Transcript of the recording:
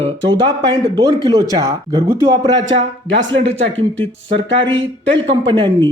14.2 किलोच्या घरगुती वापराच्या गॅस सिलेंडरच्या किमतीत सरकारी तेल कंपन्यांनी.